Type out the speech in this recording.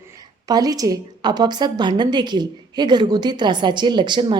पालीचे आपापसात भांडण देखील हे घरगुती त्रासाचे लक्षण.